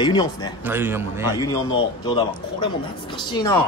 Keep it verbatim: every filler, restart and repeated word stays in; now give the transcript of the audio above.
ユニオンですね。あ、ユニオンもね。はい、ユニオンのジョーダンワン。これも懐かしいな。